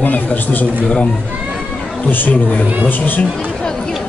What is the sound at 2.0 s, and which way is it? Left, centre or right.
Speech, left.